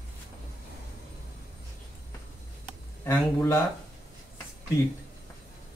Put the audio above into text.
Angular speed.